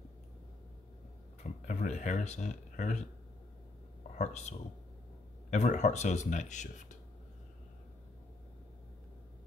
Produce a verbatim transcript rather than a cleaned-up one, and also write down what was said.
From Everett Harrison, Harris, Hartsoe. Everett Hartsoe's Night Shift.